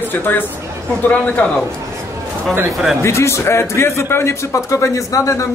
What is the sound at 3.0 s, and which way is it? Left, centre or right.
A man's voice, left.